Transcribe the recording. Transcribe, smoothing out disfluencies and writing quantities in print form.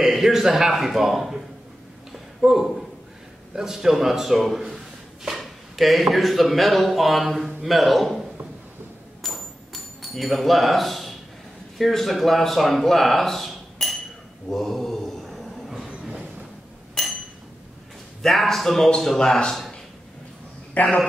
Here's the happy ball. Whoa, that's still not so. Okay, here's the metal on metal. Even less. Here's the glass on glass. Whoa. That's the most elastic. And the